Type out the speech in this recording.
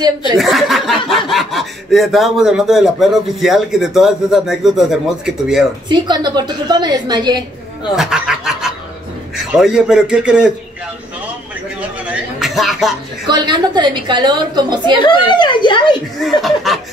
Siempre. Y estábamos hablando de la perra oficial, que de todas esas anécdotas hermosas que tuvieron. Sí, cuando por tu culpa me desmayé. Oye, pero ¿qué crees? Colgándote de mi calor, como siempre. Ay, ay, ay.